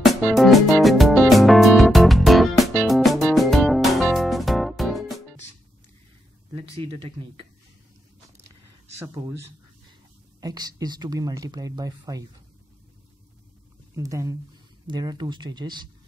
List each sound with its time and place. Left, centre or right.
0.0 s music: centre
6.8 s speech: right
8.9 s speech: centre
13.9 s speech: centre